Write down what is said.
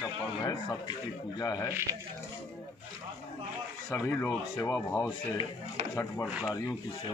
का पर्व है, सत्य की पूजा है। सभी लोग सेवा भाव से छठ व्रतधारियों की सेवा।